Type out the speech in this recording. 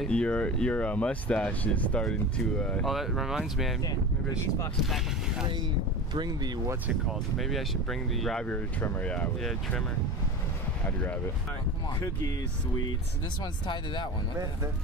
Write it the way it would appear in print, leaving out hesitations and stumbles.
Your mustache is starting to. Oh, that reminds me. Maybe I should bring the what's it called? Maybe I should bring the. Grab your trimmer, yeah. Yeah, trimmer. I'd grab it. Oh, come on. Cookies, sweets. This one's tied to that one. What the